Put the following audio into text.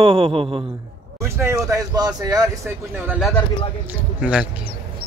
कुछ नहीं होता इस बात से यार, इससे कुछ नहीं होता। लेदर भी लगे। लगे।